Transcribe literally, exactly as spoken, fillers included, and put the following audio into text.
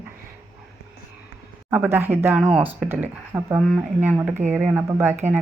അപ്പോൾ ദാ ഇതാണ് ഹോസ്പിറ്റൽ. അപ്പം ഇനി അങ്ങോട്ട് കയറിയാണ്. അപ്പം ബാക്കി.